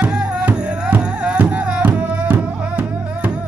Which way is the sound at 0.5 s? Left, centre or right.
Centre.